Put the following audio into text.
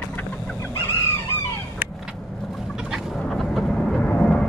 (no speech)